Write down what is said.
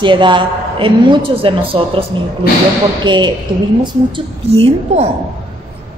Ansiedad en muchos de nosotros, me incluyo, porque tuvimos mucho tiempo.